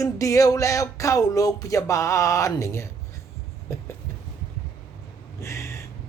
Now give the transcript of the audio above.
นเดียวแล้วเข้าโรงพยาบาลอย่างเงี้ย